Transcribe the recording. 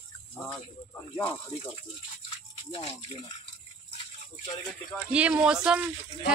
यहाँ खड़ी करते हैं, यहाँ। ये मौसम है।